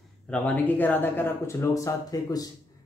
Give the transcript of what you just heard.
रवानगी का इरादा करा। कुछ लोग साथ थे, कुछ।